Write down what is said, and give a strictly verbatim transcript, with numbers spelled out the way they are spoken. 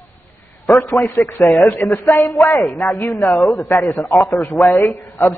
Verse twenty-six says, in the same way. Now you know that that is an author's way of